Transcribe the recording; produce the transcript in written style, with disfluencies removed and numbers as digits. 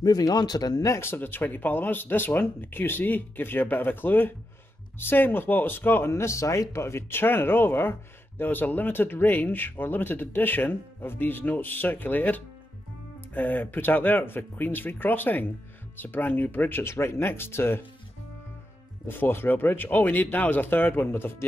Moving on to the next of the 20 polymers, this one, the QC, gives you a bit of a clue. Same with Walter Scott on this side, but if you turn it over, there was a limited range or limited edition of these notes circulated, put out there for Queensferry Crossing. It's a brand new bridge that's right next to the Forth Rail Bridge. All we need now is a third one with the